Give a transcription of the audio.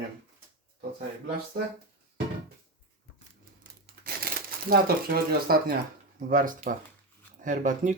Po całej blaszce. Na to przychodzi ostatnia warstwa herbatniku.